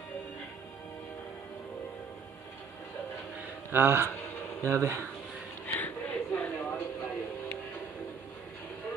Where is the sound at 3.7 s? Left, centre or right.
Right.